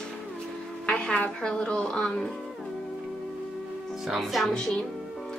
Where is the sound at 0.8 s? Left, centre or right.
Centre.